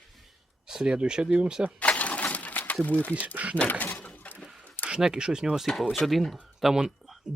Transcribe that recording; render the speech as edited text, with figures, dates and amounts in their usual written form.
Слідуюче дивимося. Це був якийсь шнек. Шнек, і щось з нього сипалось. Один, там он.